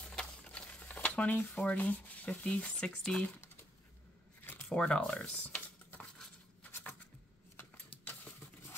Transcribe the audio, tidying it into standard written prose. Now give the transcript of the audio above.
20, 40, 50, 60, $4.